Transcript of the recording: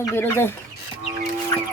বেরো যায়।